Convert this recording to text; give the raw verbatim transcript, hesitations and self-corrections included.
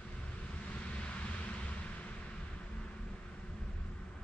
(no speech)